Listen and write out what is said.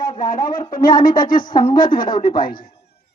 झाडावर तुम्ही आम्ही त्याची संगत घडवली पाहिजे.